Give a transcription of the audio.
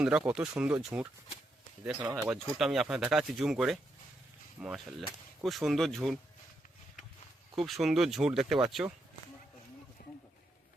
বন্ধুরা, কত সুন্দর ঝুঁট দেখো না, একবার ঝুঁটটা আমি আপনার দেখাচ্ছি জুম করে। মাশাআল্লাহ, খুব সুন্দর ঝুঁট, খুব সুন্দর ঝুঁট দেখতে পাচ্ছ।